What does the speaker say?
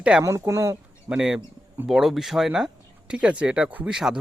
এটা এমন কোনো মানে বড় বিষয় না, ঠিক আছে, এটা খুবই সাধারণ।